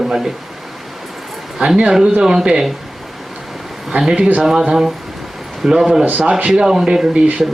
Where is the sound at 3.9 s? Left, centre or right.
Right.